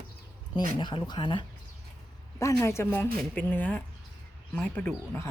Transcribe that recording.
นี่นะคะ ลูกค้านะ ด้านในจะมองเห็นเป็นเนื้อ ไม้ประดู่นะคะ